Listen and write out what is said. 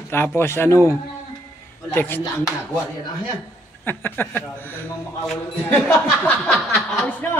Tapos ano, Wala kang lang ginagawa. Yan, ah, yan. Grabe kayo mga makawalan. Ayos na.